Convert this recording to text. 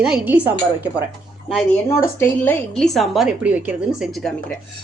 தான் இட்லி சாம்பார் வைக்க போகிறேன். நான் இது என்னோடய ஸ்டைலில் இட்லி சாம்பார் எப்படி வைக்கிறதுன்னு செஞ்சு காமிக்கிறேன்.